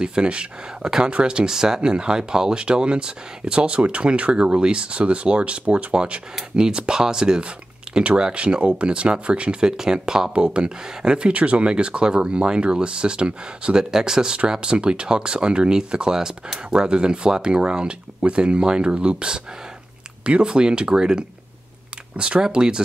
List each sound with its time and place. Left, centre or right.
0.0 s speech: right
10.3 s speech: right
13.9 s speech: centre